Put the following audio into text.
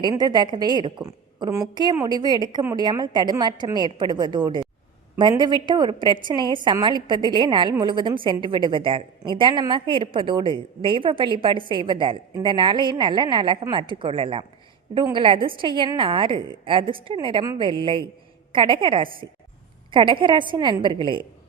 நிறைந்ததாகவே இருக்கும். ஒரு முக்கிய முடிவு எடுக்க முடியாமல் தடுமாற்றம் ஏற்படுவதோடு வந்துவிட்ட ஒரு பிரச்சனையை சமாளிப்பதிலே நாள் முழுவதும் சென்று விடுவதால் நிதானமாக இருப்பதோடு தெய்வ வழிபாடு செய்வதால் இந்த நாளை நல்ல நாளாக மாற்றிக்கொள்ளலாம். இன்று உங்கள் அதிர்ஷ்ட எண் 6, அதிர்ஷ்ட நிறம் வெள்ளை. கடகராசி. கடகராசி நண்பர்களே,